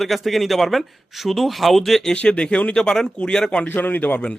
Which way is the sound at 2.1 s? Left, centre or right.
Left.